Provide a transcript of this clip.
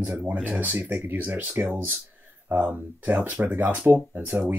and wanted to see if they could use their skills to help spread the gospel. And so